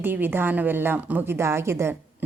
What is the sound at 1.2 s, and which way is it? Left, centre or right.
Speech, right.